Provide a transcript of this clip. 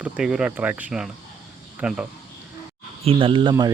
പ്രത്യേക ഒരു അട്രാക്ഷനാണ്. കണ്ടോ, ഈ നല്ല മഴ.